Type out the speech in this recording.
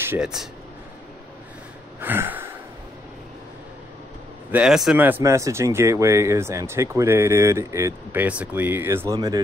Shit. The SMS messaging gateway is antiquated. It basically is limited